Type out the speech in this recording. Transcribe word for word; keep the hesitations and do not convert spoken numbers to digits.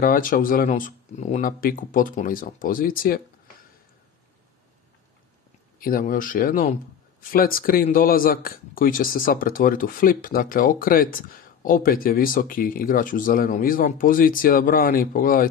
Igrača u zelenom su na piku potpuno izvan pozicije. Idemo još jednom. Flat screen dolazak koji će se sad pretvoriti u flip, dakle okret. Opet je visoki igrač u zelenom izvan pozicije da brani. Pogledajte.